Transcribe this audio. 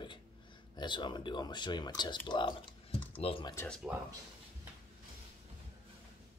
That's what I'm gonna do. I'm gonna show you my test blob. Love my test blobs.